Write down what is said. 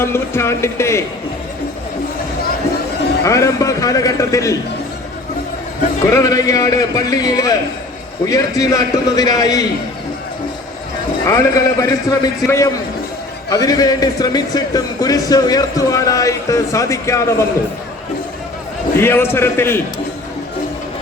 നൂറ്റാണ്ടിന്റെ ആരംഭ കാലഘട്ടത്തിൽ കുറവിലങ്ങാട് പള്ളിയില് ഉയർത്തി നാട്ടുന്നതിനായി ആളുകൾ പരിശ്രമിച്ച് സമയം അതിനുവേണ്ടി ശ്രമിച്ചിട്ടും കുരിശ് ഉയർത്തുവാനായിട്ട് സാധിക്കാതെ വന്നു. ഈ അവസരത്തിൽ.